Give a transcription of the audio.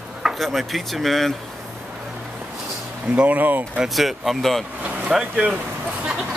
Got my pizza, man. I'm going home. That's it. I'm done. Thank you.